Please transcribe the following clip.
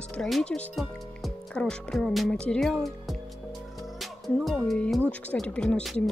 Строительства, хорошие природные материалы. Ну и лучше, кстати, переносит.